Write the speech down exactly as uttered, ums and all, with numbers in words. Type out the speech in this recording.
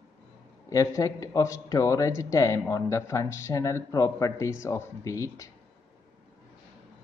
Effect of storage time on the functional properties of wheat.